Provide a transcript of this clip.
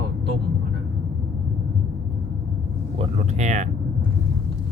ต้มพะนะ ปวดรถแห่